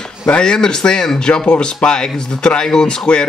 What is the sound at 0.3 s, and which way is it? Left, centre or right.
Speech, centre.